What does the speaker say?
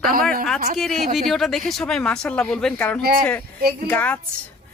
আমার আজকের এই ভিডিওটা দেখে সবাই মাশাআল্লাহ বলবেন, কারণ হচ্ছে গাছ।